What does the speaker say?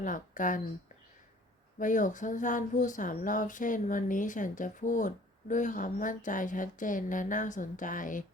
ลับกัน ประโยคสั้นๆ พูดสามรอบ เช่น วันนี้ฉันจะพูดด้วยความมั่นใจ ชัดเจน และน่าสนใจ